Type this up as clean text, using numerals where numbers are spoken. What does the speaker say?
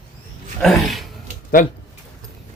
Tol.